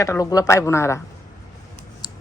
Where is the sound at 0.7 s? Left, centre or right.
Left.